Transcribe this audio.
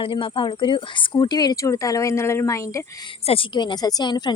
അപ്പോൾ അവൾക്കൊരു സ്കൂട്ടി മേടിച്ചു കൊടുത്താലോ എന്നുള്ളൊരു മൈൻഡ് സച്ചിക്ക് വരുന്നത്. സച്ചി അങ്ങനെ.